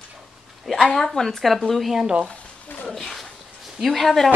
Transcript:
I have one. It's got a blue handle. You have it out.